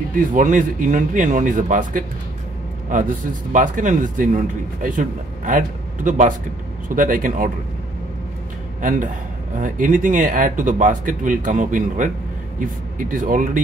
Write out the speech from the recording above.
It is one is inventory and one is a basket. This is the basket and this is the inventory. I should add to the basket so that I can order it. And anything I add to the basket will come up in red. If it is already